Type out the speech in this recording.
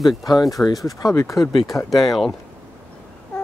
Big pine trees, which probably could be cut down.